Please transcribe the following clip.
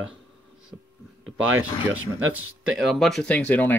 The bias adjustment. That's a bunch of things they don't